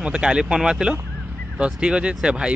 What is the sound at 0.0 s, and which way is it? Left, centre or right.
Speech, centre.